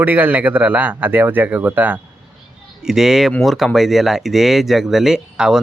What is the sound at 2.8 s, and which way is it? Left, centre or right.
Speech, centre.